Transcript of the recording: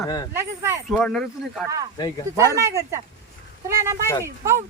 लगेच बाहेर. सोडणारच नाही काट. हा. नाही का? तू चल माझ्या घरी चल. तुला ना बाय मी पाहू.